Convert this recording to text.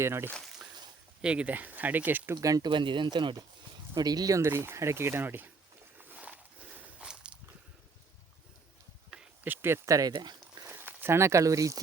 ನೋಡಿ ಹೇಗಿದೆ ಅಡಿಕೆ, ಎಷ್ಟು ಗಂಟು ಬಂದಿದೆ ಅಂತ ನೋಡಿ. ನೋಡಿ ಇಲ್ಲಿ ಒಂದು ಅಡಿಕೆ ಗಿಡ ನೋಡಿ ಎಷ್ಟು ಎತ್ತರ ಇದೆ, ಸಣಕಲು ರೀತಿ.